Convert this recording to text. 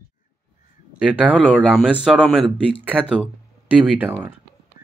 এটা হলো রামেশ্বরমের বিখ্যাত টিভি টাওয়ার।